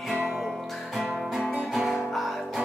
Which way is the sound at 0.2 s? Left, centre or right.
Centre.